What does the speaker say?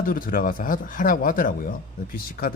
들어가서 하라고 하더라고요. BC카드.